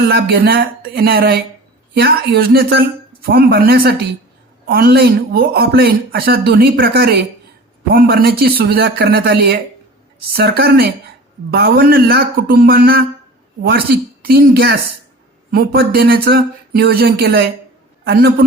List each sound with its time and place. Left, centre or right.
0.1 s a man's voice: right